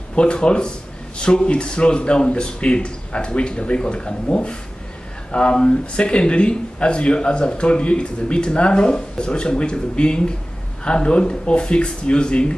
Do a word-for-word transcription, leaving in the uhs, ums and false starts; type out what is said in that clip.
Potholes, so it slows down the speed at which the vehicle can move. Um, secondly, as you, as I've told you, it is a bit narrow. The solution which is being handled or fixed using.